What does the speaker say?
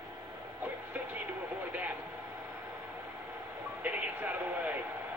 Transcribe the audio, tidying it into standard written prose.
Quick thinking to avoid that. And he gets out of the way.